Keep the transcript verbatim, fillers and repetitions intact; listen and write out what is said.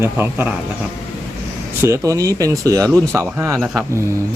ในท้องตลาดนะครับ เสือตัวนี้เป็นเสือรุ่นเสาห้านะครับ อืม